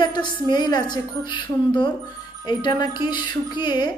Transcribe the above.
একটা স্মেল আছে খুব সুন্দর, এইটা নাকি শুকিয়ে।